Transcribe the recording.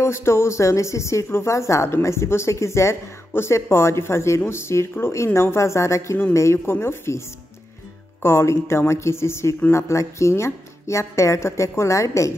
Eu estou usando esse círculo vazado, mas se você quiser, você pode fazer um círculo e não vazar aqui no meio, como eu fiz. Colo então aqui esse círculo na plaquinha e aperto até colar bem.